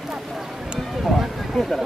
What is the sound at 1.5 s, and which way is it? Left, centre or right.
Speech, centre.